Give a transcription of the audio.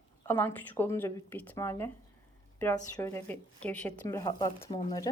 Alan küçük olunca büyük bir ihtimalle biraz şöyle bir gevşettim, rahatlattım onları.